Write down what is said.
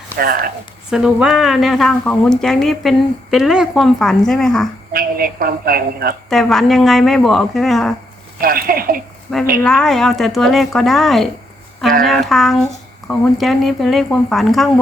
ใช่ สรุปว่าแนวทางของคุณแจ็คนี่เป็นเลขความฝันใช่ไหมคะ ใช่เลขความฝันครับ แต่ฝันยังไงไม่บอกใช่ไหมคะ ใช่ ไม่เป็นไรเอาแต่ตัวเลขก็ได้แนวทางของคุณแจ็คนี่เป็นเลขความฝันข้างบน